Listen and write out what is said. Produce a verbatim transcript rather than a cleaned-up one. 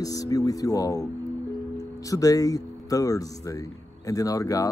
Peace be with you all. Today, Thursday, and in our